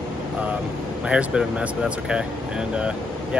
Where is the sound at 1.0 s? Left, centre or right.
Centre.